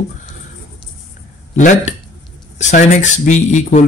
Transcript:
Let sin x be equal